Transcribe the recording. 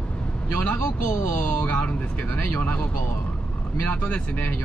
米子港があるんですけどね、米子港、港ですね。